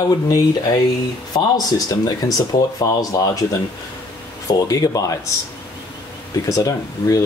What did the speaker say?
I would need a file system that can support files larger than 4 gigabytes, because I don't really